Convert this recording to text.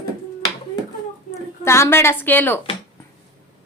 ತಾಂಬೇಡ scale.